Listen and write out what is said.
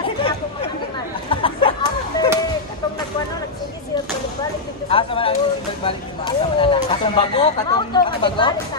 Akong mga animal. After katong nagkuano, nagsige siya balik-balik dito sa Asa man ang balik-balik mo? Asa man na? Katong bago, katong Mao to, bago. Balik sa